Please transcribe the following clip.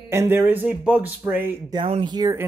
And there is a bug spray down here in